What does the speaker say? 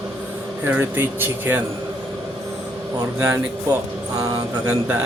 Heritage Chicken. Organic po. Kaganda.